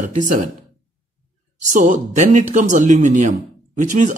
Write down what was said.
37. So then it comes aluminium, which means